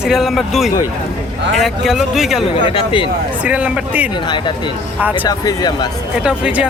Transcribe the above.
Serial number 2। 2। 1 গেল, 2 গেল। এটা 3। Serial number 3। হ্যাঁ, এটা 3। আচ্ছা। এটা ফ্রিজিয়ান বাচ্চা। এটা ফ্রিজিয়ান।